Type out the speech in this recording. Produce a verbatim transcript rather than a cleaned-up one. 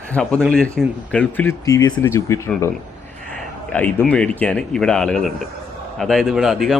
അപ്പോൾ നിങ്ങൾ വിചാരിക്കും ഗൾഫിൽ ടി വി എസിന്റെ ജൂപ്പിറ്റർ ഉണ്ടോയെന്ന്. ഇതും മേടിക്കാൻ ഇവിടെ ആളുകളുണ്ട്. അതായത് ഇവിടെ അധികം.